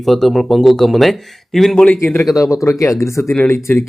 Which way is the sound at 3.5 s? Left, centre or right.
Left.